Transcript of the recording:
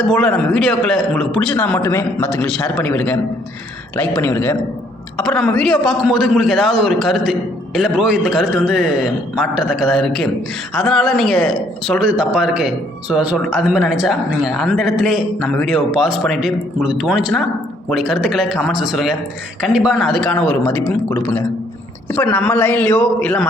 அதுபோல் நம்ம வீடியோக்களை உங்களுக்கு பிடிச்சிருந்தா மட்டுமே மற்றவங்களுக்கு ஷேர் பண்ணி விடுங்க, லைக் பண்ணி விடுங்க. அப்புறம் நம்ம வீடியோ பார்க்கும்போது உங்களுக்கு ஏதாவது ஒரு கருத்து இல்லை ப்ரோ இந்த கருத்து வந்து மாற்றத்தக்கதாக இருக்குது, அதனால் நீங்கள் சொல்கிறது தப்பாக இருக்குது, ஸோ அது மாதிரி நினச்சா நீங்கள் அந்த இடத்துல நம்ம வீடியோவை பாஸ் பண்ணிவிட்டு உங்களுக்கு தோணுச்சுன்னா உங்களுடைய கருத்துக்களை கமெண்ட்ஸில் சொல்லுங்கள். கண்டிப்பாக நான் அதுக்கான ஒரு மதிப்பும் கொடுப்பேங்க. இப்போ நம்ம லைன்லேயோ இல்லை.